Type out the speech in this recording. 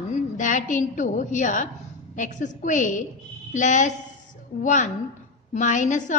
That into here x square plus 1 minus.